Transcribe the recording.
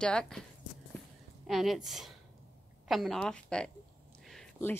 Deck, and it's coming off, but at least.